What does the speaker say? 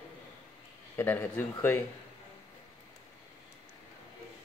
Huyệt này là huyệt dương khê.